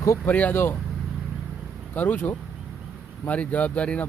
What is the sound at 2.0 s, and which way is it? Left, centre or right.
Speech, left.